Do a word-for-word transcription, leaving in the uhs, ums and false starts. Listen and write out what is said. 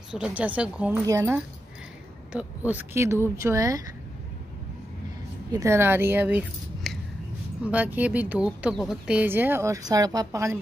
सूरज जैसे घूम गया ना तो उसकी धूप जो है इधर आ रही है अभी। बाकी अभी धूप तो बहुत तेज़ है और साढ़े पाँच।